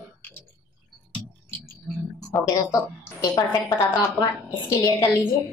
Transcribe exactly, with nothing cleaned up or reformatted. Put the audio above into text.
Okay दोस्तों, एक और इफेक्ट बताता हूँ आपको मैं, इसकी लेयर कर लीजिए।